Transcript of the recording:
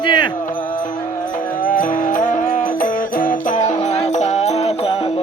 तुझ पाहता.